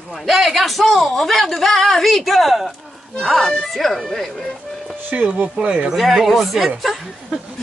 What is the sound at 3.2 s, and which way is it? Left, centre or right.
Speech, centre.